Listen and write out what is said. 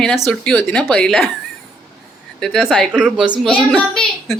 महिना सुट्टी होती ना परीला, तर त्या सायकलवर बसून बसून.